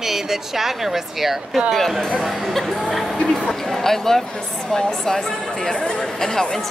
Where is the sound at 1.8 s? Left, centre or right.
Centre.